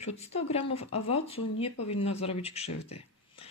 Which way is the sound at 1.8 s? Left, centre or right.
Left.